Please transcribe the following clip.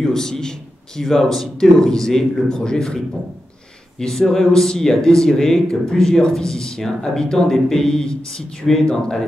Aussi, qui va aussi théoriser le projet Fripon. Il serait aussi à désirer que plusieurs physiciens habitant des pays situés dans